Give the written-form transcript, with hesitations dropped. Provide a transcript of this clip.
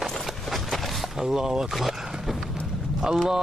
الله أكبر، الله.